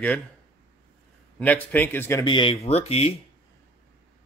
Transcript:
Good. Next pink is going to be a rookie.